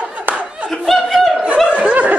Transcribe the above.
Fuck you!